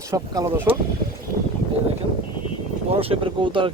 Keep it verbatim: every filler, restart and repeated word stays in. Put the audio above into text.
সব কালো দর্শক। এই দেখেন বড় শেপের কবুতর।